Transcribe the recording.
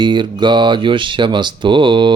தீர்காயுஷ்யமஸ்து.